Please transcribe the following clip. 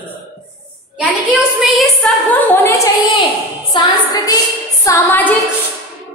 यानी कि उसमें ये सब गुण होने चाहिए, सांस्कृतिक, सामाजिक।